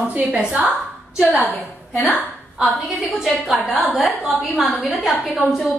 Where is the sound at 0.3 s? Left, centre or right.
Centre.